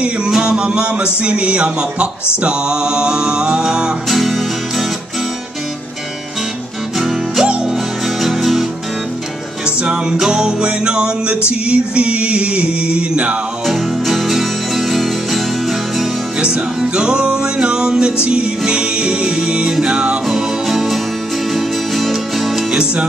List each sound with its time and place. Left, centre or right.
0.0 s speech: centre
4.1 s music: centre
7.0 s music: centre
9.8 s speech: centre
13.7 s music: centre
16.3 s speech: centre
20.2 s music: centre
22.7 s music: centre